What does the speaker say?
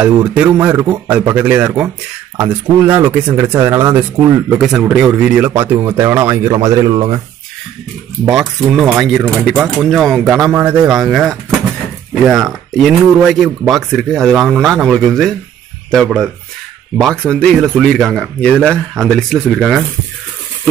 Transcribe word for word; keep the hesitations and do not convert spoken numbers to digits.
அது ஒரு தெரு மாதிரி இருக்கும், அது பக்கத்துலேயே தான் இருக்கும். அந்த ஸ்கூல் தான் லொக்கேஷன் கிடச்சி, அதனால தான் அந்த ஸ்கூல் லொக்கேஷன் விட்றேன். ஒரு வீடியோவில் பார்த்துக்கோங்க, தேவைன்னா வாங்கிடலாம். மதுரையில் உள்ளவங்க பாக்ஸ் ஒன்று வாங்கிடணும் கண்டிப்பாக. கொஞ்சம் கனமானதே வாங்க. எண்ணூறுரூவாய்க்கு பாக்ஸ் இருக்குது, அது வாங்கணும்னா நம்மளுக்கு வந்து தேவைப்படாது. பாக்ஸ் வந்து இதில் சொல்லியிருக்காங்க, இதில் அந்த லிஸ்ட்டில் சொல்லியிருக்காங்க.